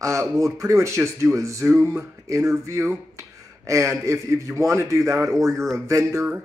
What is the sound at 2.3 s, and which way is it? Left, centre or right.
Speech, right.